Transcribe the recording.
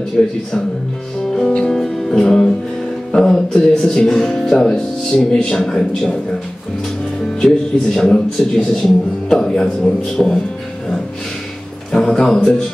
机会去唱了。然后这件事情在我心里面想很久，这样就一直想说这件事情到底要怎么做啊？然后刚好这。